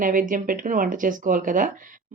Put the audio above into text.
నైవేద్యం పెట్టుకుని వంట చేసుకోవాలి కదా.